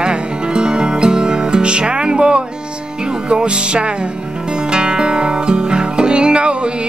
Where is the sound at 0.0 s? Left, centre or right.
Right.